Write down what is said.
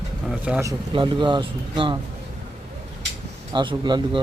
আচ্ছা আসুক লালুকা, আসুক না, আসুক লালুকা।